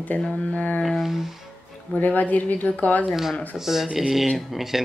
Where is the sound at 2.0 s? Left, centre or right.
Left.